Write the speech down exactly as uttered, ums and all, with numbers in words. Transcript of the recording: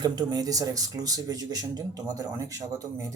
Welcome to Mehedi Sir Exclusive Education Zone. তোমাদের অনেক স্বাগত মেহেদি।